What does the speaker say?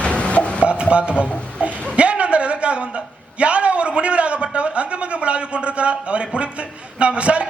பார்த்து பார்த்து போகும். ஏன் வந்தார்? எதற்காக வந்தார்? யாரோ ஒரு முனிவராகப்பட்டவர் அங்குமங்கும் உலாவிக் கொண்டிருக்கிறார். அவரை பிடித்து நாம் விசாரிக்க.